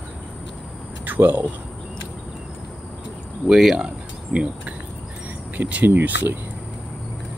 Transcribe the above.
12. Way on, you know, continuously.